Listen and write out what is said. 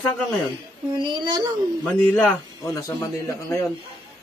Saan ka ngayon? Manila lang. Manila. Oh, nasa Manila ka ngayon.